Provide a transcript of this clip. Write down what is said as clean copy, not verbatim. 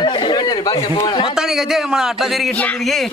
మొత్తానికి అయితే మనం అట్లా తిరిగి ఇట్లా తిరిగి.